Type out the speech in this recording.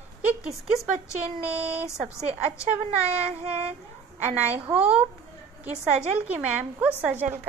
कि किस किस बच्चे ने सबसे अच्छा बनाया है। And I hope कि सजल की मैम को सजल का।